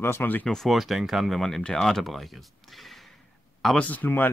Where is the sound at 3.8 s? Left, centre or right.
Left.